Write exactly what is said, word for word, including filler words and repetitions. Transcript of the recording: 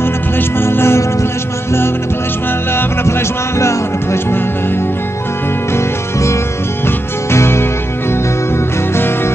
And I pledge my love, and I pledge my love, and I pledge my love, and I pledge my love, and I pledge my love.